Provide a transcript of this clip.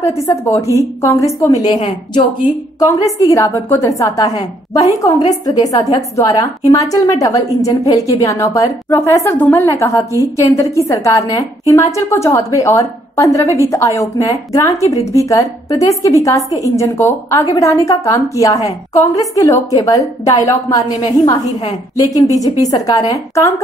प्रतिशत वोट ही कांग्रेस को मिले हैं, जो कि कांग्रेस की गिरावट को दर्शाता है। वहीं कांग्रेस प्रदेशाध्यक्ष द्वारा हिमाचल में double engine fail के बयानों पर प्रोफेसर धूमल ने कहा कि केंद्र की सरकार ने हिमाचल को 14वें और 15वें वित्त आयोग में ग्रांट की वृद्धि कर प्रदेश के विकास के इंजन को आगे बढ़ाने का काम किया है। कांग्रेस के लोग केवल डायलॉग मारने में ही माहिर हैं, लेकिन बीजेपी सरकारें काम।